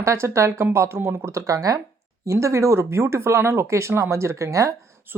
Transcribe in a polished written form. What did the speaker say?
Attach toilet come bathroom ஒன்று கொடுத்துருக்காங்க. இந்த வீடு ஒரு பியூட்டிஃபுல்லான லொக்கேஷனில் அமைஞ்சிருக்குங்க.